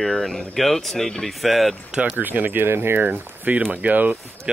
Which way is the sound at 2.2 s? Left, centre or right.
Right.